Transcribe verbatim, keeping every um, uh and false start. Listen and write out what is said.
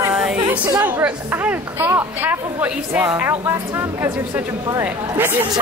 No, Brooks, I had to crop half of what you said Why? Out last time because you're such a butt. I didn't.